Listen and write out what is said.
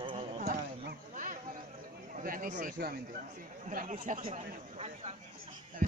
Cada vez más. Brandy sí. Progresivamente. Sí, Brandy se hace daño.